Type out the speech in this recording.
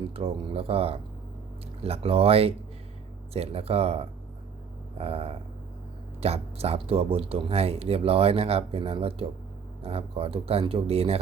ตรงแล้วก็ หลักร้อย เสร็จแล้วก็ จับ 3 ตัวบนตรงให้เรียบร้อยนะครับ เป็นนั้นว่าจบนะครับ ขอทุกท่านโชคดีนะ